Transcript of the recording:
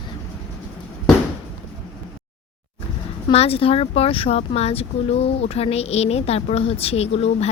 মাছ ধরার পর সব মাছগুলো উঠানে এনে তারপর হচ্ছে এগুলো।